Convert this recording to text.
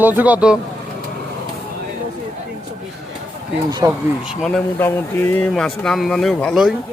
লসি কত? 320। মানে মোটামুটি মাছের আমদানিও ভালোই।